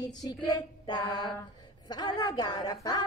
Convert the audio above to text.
Bicicletta, fa la gara, fa.